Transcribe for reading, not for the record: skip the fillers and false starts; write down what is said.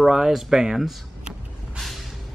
Bands.